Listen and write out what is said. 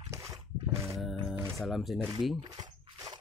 Salam sinergi.